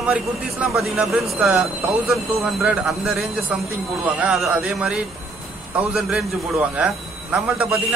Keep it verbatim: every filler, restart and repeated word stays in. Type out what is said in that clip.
மாதிரி குர்த்திஸ்லாம் பார்த்தீங்கன்னா friends thousand two hundred அந்த ரேஞ்சு சம்திங் போடுவாங்க. அது அதே மாதிரி தௌசண்ட் ரேஞ்சு போடுவாங்க. நம்மள்ட்ட பார்த்தீங்கன்னா.